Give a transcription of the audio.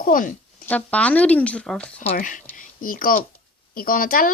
콘. 나 마늘인 줄 알았어. 헐. 이거는 잘라.